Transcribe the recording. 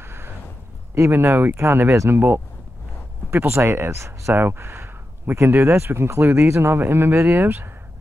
Even though it kind of isn't, but people say it is. So we can do this, we can clue these and have it in my videos.